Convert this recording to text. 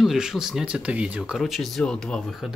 Решил снять это видео. Короче, сделал два выхода.